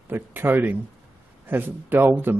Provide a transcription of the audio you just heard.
The coating hasn't dulled them.